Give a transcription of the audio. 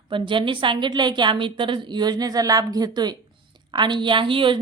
पण ज्यांनी सांगितलं आहे की आम्ही इतर योजनेचा लाभ घेतोय आणि याही योजने.